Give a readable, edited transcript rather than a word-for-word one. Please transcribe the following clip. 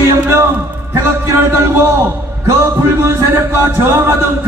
혁명 태극기를 들고 그 붉은 세력과 저항하던.